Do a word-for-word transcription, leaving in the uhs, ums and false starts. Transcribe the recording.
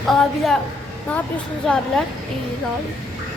Abiler, ne yapıyorsunuz abiler? İyiyiz abi.